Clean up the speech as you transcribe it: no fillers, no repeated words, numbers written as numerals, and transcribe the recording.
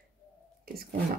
Qu'est-ce qu'on a?